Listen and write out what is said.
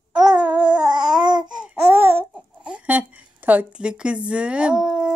Tatlı kızım.